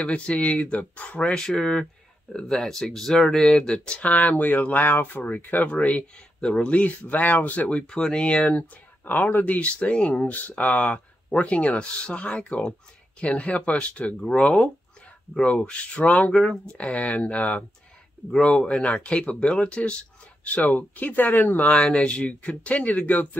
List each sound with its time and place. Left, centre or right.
0.0 s speech: left
1.3 s speech: centre; by 23.2 s left